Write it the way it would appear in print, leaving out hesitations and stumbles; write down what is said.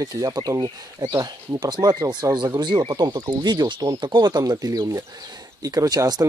Я потом это не просматривал, сразу загрузил, а потом только увидел, что он такого там напилил мне. И, короче, остальное.